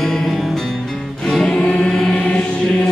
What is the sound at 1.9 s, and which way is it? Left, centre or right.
Music, centre.